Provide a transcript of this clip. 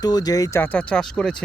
যেই চাচা চাষ করেছে।